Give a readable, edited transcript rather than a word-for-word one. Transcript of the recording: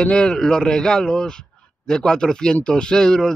Tener los regalos de 400 euros.